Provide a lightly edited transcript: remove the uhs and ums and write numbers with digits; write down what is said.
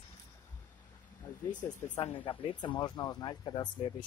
А здесь в специальной таблице можно узнать, когда следующий.